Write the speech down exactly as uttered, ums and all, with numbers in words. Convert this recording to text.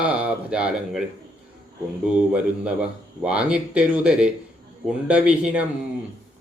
കൊണ്ടുവരുന്നവ വാങ്ങിത്തരുതരെ കുണ്ടവിഹീനം.